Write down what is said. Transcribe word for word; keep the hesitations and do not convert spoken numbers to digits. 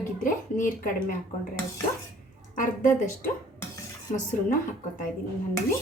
ಇದ್ದರೆ ನೀರು ಕಡಿಮೆ ಹಾಕ್ಕೊಂಡ್ರೆ ಆಯಿತು. ಅರ್ಧದಷ್ಟು ಮೊಸರನ್ನ ಹಾಕ್ಕೋತಾ ಇದ್ದೀನಿ ನಾನಿಲ್ಲಿ.